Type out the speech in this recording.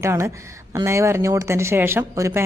നന്നായി വരഞ്ഞു കൊടുത്തതിന് ശേഷം ഒരു